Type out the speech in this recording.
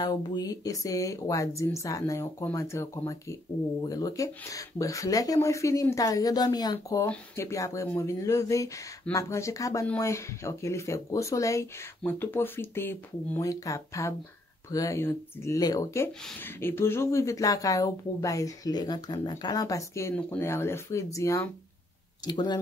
Yo bouyi, eseye wa di m sa nan yon kòmantè kòman ke ou wè l, ok. Brèf, lè ke mwen fini, m ta redòmi ankò, epi aprè mwen vin leve, m ap ranje kabann mwen, ok, li fè gwo solèy, mwen tou pwofite pou mwen kapab pran yon ti lè, ok. E toujou ouvri vit lakay ou pou bay lè rantre anndan kay lan, paske nou konnen lè fredi an, li konn rann.